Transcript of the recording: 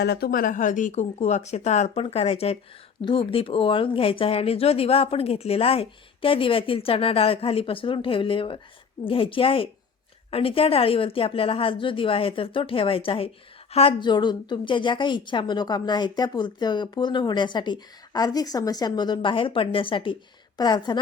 तुम्हाला हळदी कुंकू अक्षता अर्पण करायचे आहेत. धूप दीप ओवाळून घ्यायचा आहे आणि जो दिवा आपण घेतलेला आहे त्या दिव्यातील चणा डाळ खाली पसरून घ्यायची आहे आणि त्या डाळीवरती आपल्याला हा जो दिवा आहे तर तो ठेवायचा आहे. हात जोडून तुमच्या ज्या काही इच्छा मनोकामना आहेत त्या पूर्ण होण्यासाठी, आर्थिक समस्यांमधून बाहेर पडण्यासाठी प्रार्थना.